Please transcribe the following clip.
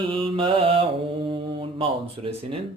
El-Maun. Maun suresinin.